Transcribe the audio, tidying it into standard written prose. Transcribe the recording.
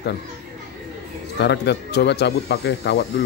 Sekarang kita coba cabut pakai kawat dulu.